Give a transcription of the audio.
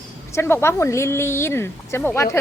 ฉันบอกว่าหุ่น lean lean ฉันบอกว่าเธอ